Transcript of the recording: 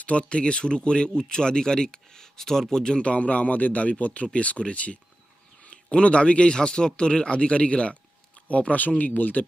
স্তর থেকে শুরু করে উচ্চ আধিকারিক স্তর পর্যন্ত আমরা আমাদের দাবিপত্র পেশ করেছি। কোনো দাবিকেই স্বাস্থ্য দপ্তরের আধিকারিকরা অপ্রাসঙ্গিক বলতে।